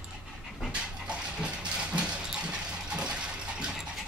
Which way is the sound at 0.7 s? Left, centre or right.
Right.